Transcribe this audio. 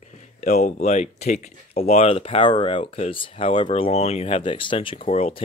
It'll like take a lot of the power out, because however long you have the extension cord, it'll